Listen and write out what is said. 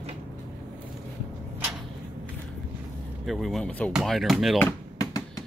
Here we went with a wider middle.